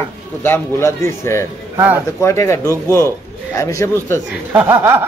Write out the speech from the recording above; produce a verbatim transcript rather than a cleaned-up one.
দামগুলা দিচ্ছেন, হ্যাঁ। আমার তো কয় টাকা ঢুকবো আমি সে বুঝতেছি।